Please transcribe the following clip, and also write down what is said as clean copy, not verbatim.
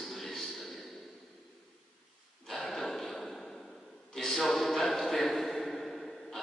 Kristumi. Dar daugiau. Tiesiog tapti.